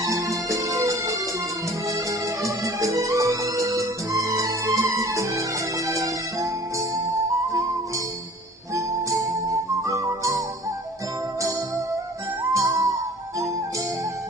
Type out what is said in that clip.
(no speech)